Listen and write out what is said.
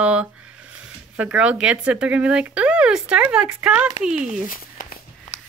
If a girl gets it, they're gonna be like, ooh, Starbucks coffee.